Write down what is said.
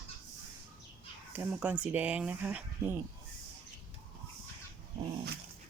แก้วมังกรสีแดงนะคะ นี่